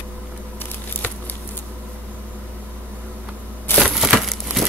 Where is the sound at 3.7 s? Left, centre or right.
Left.